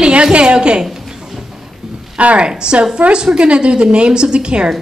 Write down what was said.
Okay. All right, so first we're going to do the names of the characters.